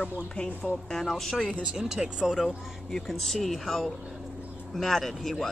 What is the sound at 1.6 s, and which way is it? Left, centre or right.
Speech, centre.